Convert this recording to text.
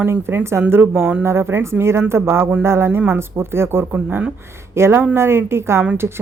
Morning friends, అందరూ బాగున్నారా friends? మీరంతా బాగుండాలని మనస్ఫూర్తిగా కోరుకుంటున్నాను. ఎలా ఉన్నారు ఏంటి కామెంట్ సెక్షన్.